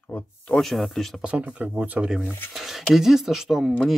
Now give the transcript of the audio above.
Вот, очень отлично. Посмотрим, как будет со временем. Единственное, что мне